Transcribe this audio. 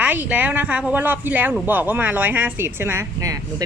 อีกแล้วนะคะ เพราะว่ารอบที่แล้วหนูบอกว่ามา150ใช่ไหมเนี่ยหนูไป